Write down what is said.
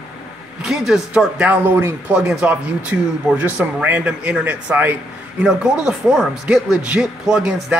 You can't just start downloading plugins off YouTube or just some random internet site. You know, go to the forums, get legit plugins that